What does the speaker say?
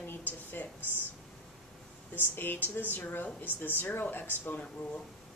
Need to fix. This a to the 0 is the zero exponent rule.